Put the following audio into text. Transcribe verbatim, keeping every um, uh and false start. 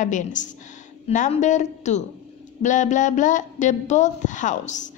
Cabins. Number two, blah blah blah the boat house.